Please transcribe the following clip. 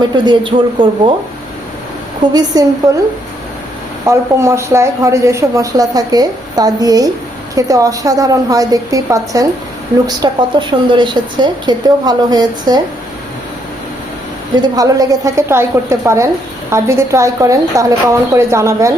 Tomato দিয়ে ঝোল করব। খুবই সিম্পল, অল্প মশলায়, ঘরে যেসব মশলা থাকে তা দিয়েই খেতে অসাধারণ হয়। দেখতেই পাচ্ছেন লুকসটা কত সুন্দর এসেছে, খেতেও ভালো হয়েছে। যদি ভালো লেগে থাকে ট্রাই করতে পারেন, আর যদি ট্রাই করেন তাহলে কমেন্ট করে জানাবেন।